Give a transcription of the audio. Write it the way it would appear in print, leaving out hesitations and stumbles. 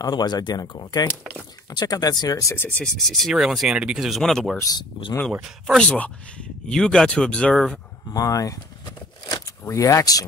Otherwise identical, okay? Now check out that cereal insanity because it was one of the worst. It was one of the worst. First of all, you got to observe my reaction.